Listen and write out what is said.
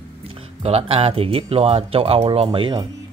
Class A thì ghép loa châu Âu, loa Mỹ rồi.